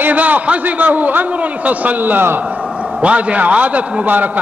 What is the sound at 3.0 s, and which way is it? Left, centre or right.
A man's voice, right.